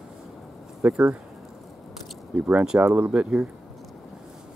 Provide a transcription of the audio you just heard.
Thicker. They branch out a little bit here.